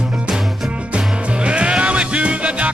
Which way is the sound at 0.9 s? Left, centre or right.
Right.